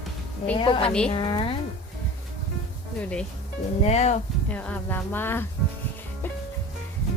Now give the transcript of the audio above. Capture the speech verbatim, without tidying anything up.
ปิงปลุกมันนี้ ดูดิ กินเร็ว เอลอาบน้ำมาก